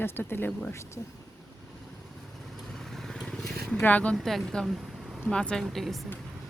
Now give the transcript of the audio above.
গাছটাতে লেবু আসছে। ড্রাগন তো একদম মাচায় উঠে গেছে।